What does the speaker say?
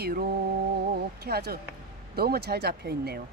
이렇게 아주 너무 잘 잡혀 있네요.